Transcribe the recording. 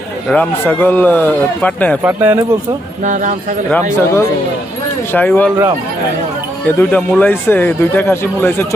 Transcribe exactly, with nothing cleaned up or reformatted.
রাম ছাগল পাটনায়, পাটনায় এনে বলছো? না, রাম ছাগল, রাম ছাগল, সাইওয়াল রাম। এ দুইটা মুলাইছে, এই দুইটা খাসি মুলাইছে।